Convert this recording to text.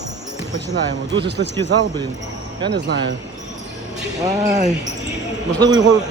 Починаємо. Дуже слизький зал, блін. Я не знаю. Ай. Можливо, його.